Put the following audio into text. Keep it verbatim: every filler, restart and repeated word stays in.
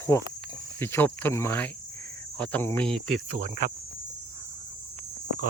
พวกที่ชอบต้นไม้ ก็ต้องมีติดสวนครับ ก็